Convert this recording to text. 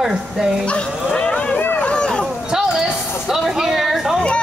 Birthday. Tolis, over here.